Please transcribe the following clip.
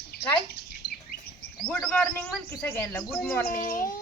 काय good morning म्हण की सगळ्यांना, गुड मॉर्निंग.